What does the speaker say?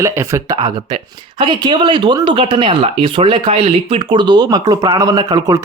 Effect ಆಗುತ್ತೆ. ಹಾಗೆ ಕೇವಲ ಇದು ಒಂದು ಘಟನೆ ಅಲ್ಲ, ಈ ಸೊಳ್ಳೆ ಕಾಯಿಲೆ ಲಿಕ್ವಿಡ್ ಕುಡಿದು ಮಕ್ಕಳು ಪ್ರಾಣವನ್ನ ಕಳ್ಕೊಳ್ತಾ.